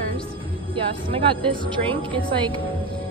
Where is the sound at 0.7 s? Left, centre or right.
Right.